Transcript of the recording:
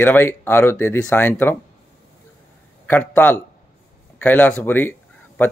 26వ తేదీ సాయంత్రం కడ్తాల్ కైలాసపురి.